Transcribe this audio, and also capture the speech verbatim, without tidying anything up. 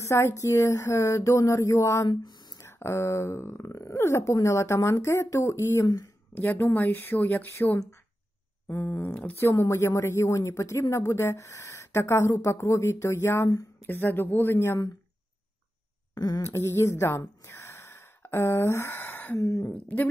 Сайті Donor точка ua, ну, заповнила там анкету, і я думаю, що якщо в цьому моєму регіоні потрібна буде така група крові, то я з задоволенням її здам.